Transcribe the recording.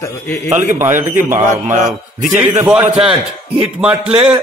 তাহলে কি এটা কি দ্বিচারিতা? ফর ট্যাট, ইট মারলে।